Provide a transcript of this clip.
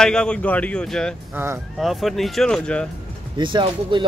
आएगा, कोई गाड़ी हो जाए। हाँ, फर्नीचर हो जाए। जिससे आपको कोई।